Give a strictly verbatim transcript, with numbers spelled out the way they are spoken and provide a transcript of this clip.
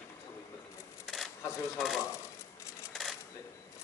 못하고 있거든요. 하세요, 사과. 네.